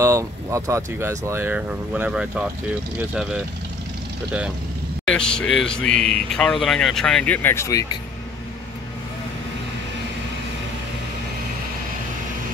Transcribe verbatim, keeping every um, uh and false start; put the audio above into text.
Well, I'll talk to you guys later, or whenever I talk to you. You guys have a good day. This is the car that I'm gonna try and get next week.